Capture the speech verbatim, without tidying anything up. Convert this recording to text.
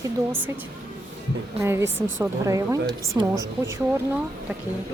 Досить. вісімсот гривень, смужку чорну, такий.